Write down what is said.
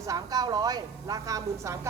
13,900 ราคา